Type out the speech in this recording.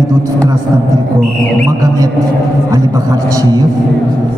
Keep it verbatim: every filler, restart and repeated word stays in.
Идут в красном трико Магомед Алибахарчиев.